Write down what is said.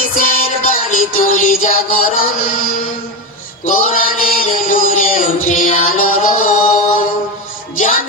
হাদিসের বাণী তুলি জাগরণ, কোরআনের নূরে উঠে আলোড়ন।